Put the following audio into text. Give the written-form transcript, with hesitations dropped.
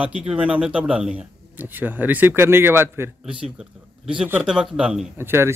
बाकी की पेमेंट आपने तब डालनी है। अच्छा, रिसीव करने के बाद फिर? रिसीव करते वक्त डालनी है। अच्छा।